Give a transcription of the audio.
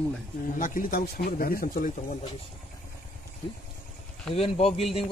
Luckily tabuk summer vacation cholai tongmani bagwi se. Even bo building.